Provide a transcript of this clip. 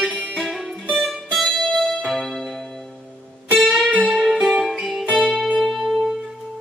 (no speech)